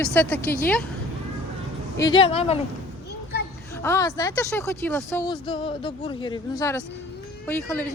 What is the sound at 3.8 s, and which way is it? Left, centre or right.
Speech, centre.